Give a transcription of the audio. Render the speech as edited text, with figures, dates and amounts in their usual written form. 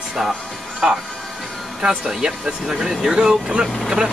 Stop. Talk. Costa, yep, that's exactly what it is. Here we go. Coming up, coming up.